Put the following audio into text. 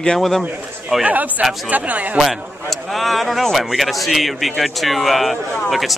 Again with him? Oh yeah, I hope so. Absolutely. Definitely. I hope When? I don't know when. We got to see. It would be good to look at some.